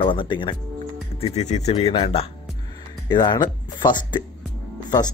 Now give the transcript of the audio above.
വന്നിട്ട് ഇങ്ങനെ തിരിച്ച് വീണേണ്ട. ഇതാണ് ഫസ്റ്റ്.